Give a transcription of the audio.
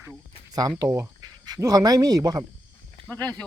สามตัวอยู่ข้างในมีอีกบ่ครับ มันกำลังสิ